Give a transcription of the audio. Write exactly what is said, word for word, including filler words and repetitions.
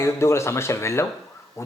నిరుద్యోగుల సమస్యలు వెళ్ళవు.